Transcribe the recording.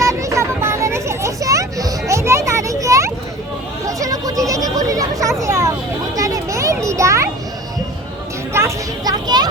সব বাংলাদেশে এসে এটাই তাদেরকে হচ্ছিল কোটি থেকে কোটি টাকা সাজিয়ে তাদের মেইন লিডার তাকে।